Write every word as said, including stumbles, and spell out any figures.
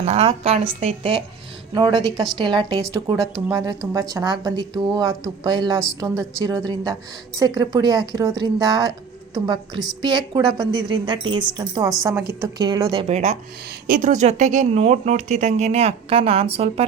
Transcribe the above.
ಚೆನ್ನಾಗಿ ಕಾಣಿಸ್ತೈತೆ ನೋಡೋದಕ್ಕಷ್ಟೇ ಎಲ್ಲ, ಟೇಸ್ಟು ಕೂಡ ತುಂಬ ಅಂದರೆ ತುಂಬ ಚೆನ್ನಾಗಿ ಬಂದಿತ್ತು. ಆ ತುಪ್ಪ ಎಲ್ಲ ಅಷ್ಟೊಂದು ಹಚ್ಚಿರೋದ್ರಿಂದ, ಸಕ್ಕರೆ ಪುಡಿ ಹಾಕಿರೋದ್ರಿಂದ, ತುಂಬ ಕ್ರಿಸ್ಪಿಯಾಗಿ ಕೂಡ ಬಂದಿದ್ದರಿಂದ ಟೇಸ್ಟ್ ಅಂತೂ ಆಸಮಾಗಿತ್ತು, ಕೇಳೋದೇ ಬೇಡ. ಇದ್ರ ಜೊತೆಗೆ ನೋಡಿ ನೋಡ್ತಿದ್ದಂಗೆ ಅಕ್ಕ ನಾನು ಸ್ವಲ್ಪ.